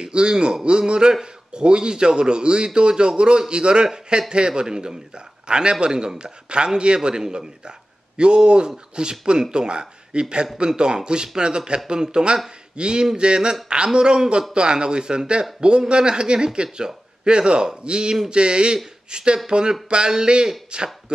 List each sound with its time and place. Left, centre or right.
0.0 s a man's voice: right